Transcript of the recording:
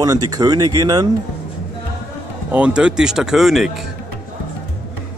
Wohnen die Königinnen und dort ist der König.